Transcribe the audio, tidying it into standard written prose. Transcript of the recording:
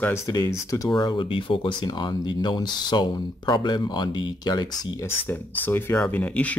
Guys, today's tutorial will be focusing on the no sound problem on the Galaxy S10. So if you're having an issue